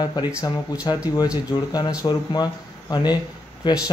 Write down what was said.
પરીક્ષામાં પૂછાતી હોય છે જોડકાના સ્વરૂપમાં અને ક્વેશ્ચન.